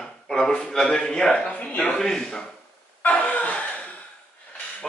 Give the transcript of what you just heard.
O la devi finire? La finito. L'ho finita.